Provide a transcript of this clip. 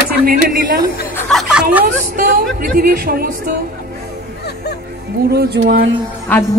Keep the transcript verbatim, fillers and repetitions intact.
আছে, মেনে নিলাম। সমস্ত পৃথিবীর সমস্ত বুড়ো জোয়ান আধ।